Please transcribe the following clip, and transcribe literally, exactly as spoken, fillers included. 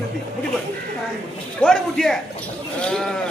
முட்டி போடு, போடு முட்டிய.